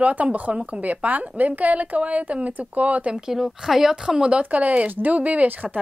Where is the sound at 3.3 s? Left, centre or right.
Centre.